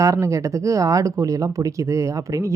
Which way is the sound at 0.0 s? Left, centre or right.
Right.